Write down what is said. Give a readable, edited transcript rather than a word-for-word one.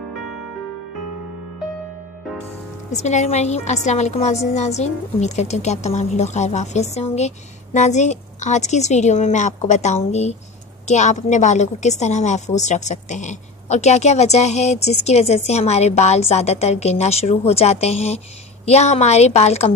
बिस्मिल्लाहिर्रहमानिर्रहीम। अस्सलाम वालेकुम नाज़रीन, उम्मीद करती हूँ कि आप तमाम ही लोग खैर वाफ़ियत से होंगे। नाज़रीन, आज की इस वीडियो में मैं आपको बताऊंगी कि आप अपने बालों को किस तरह महफूज रख सकते हैं और क्या क्या वजह है जिसकी वजह से हमारे बाल ज़्यादातर गिरना शुरू हो जाते हैं या हमारे बाल कम।